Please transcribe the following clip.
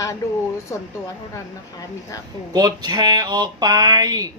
ดูส่วนตัวเท่านั้นนะคะ มีค่าครู กดแชร์ออกไป